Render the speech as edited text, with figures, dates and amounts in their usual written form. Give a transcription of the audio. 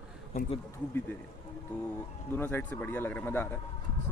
हमको धूप भी दे रही है, तो दोनों साइड से बढ़िया लग रहा है, मज़ा आ रहा है।